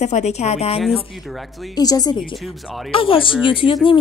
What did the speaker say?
استفاده کردن نیز اجازه بگیرند. اگرچه یوتیوب.